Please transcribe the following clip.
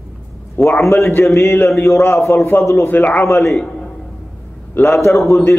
Wacmal jamiila yuraa falfadlu fi lcamali laa tarqud.